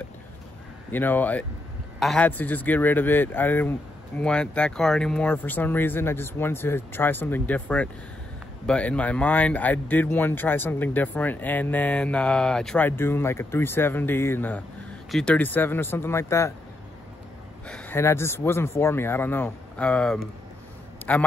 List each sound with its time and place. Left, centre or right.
0.9 s speech: centre
17.6 s speech: centre
21.0 s a sound: centre